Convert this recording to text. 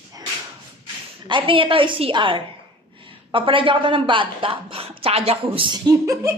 I think ito is CR. Papalagyan ko to ng bathtub. Tsaka jacuzzi.